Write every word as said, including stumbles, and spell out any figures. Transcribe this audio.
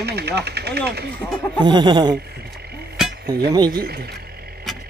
Yuav mấy gì.